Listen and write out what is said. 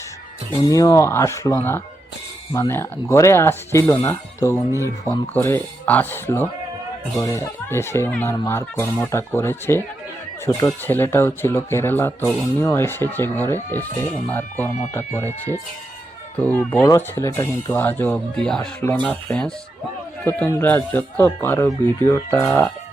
উনিও আসলো না, মানে ঘরে আসছিল না, তো উনি ফোন করে আসলো, ঘরে এসে ওনার মার কর্মটা করেছে। ছোট ছেলেটাও ছিল কেরালা, তো উনিও এসেছে ঘরে, এসে ওনার কর্মটা করেছে। তো বড় ছেলেটা কিন্তু আজও অবধি আসলো না ফ্রেন্ডস। তো তোমরা যত পারো ভিডিওটা।